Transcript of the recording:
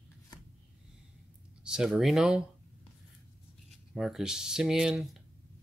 Severino, Marcus Semien.